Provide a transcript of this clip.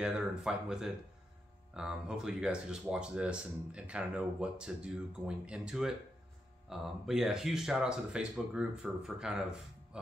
Together and fighting with it. Hopefully you guys can just watch this and kind of know what to do going into it. But yeah, huge shout out to the Facebook group for kind of